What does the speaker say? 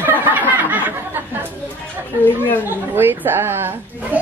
Wait sa.